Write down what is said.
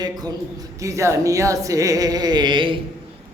এখন কি জানি আছে।